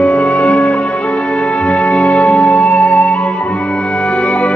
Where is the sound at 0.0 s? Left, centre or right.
Left.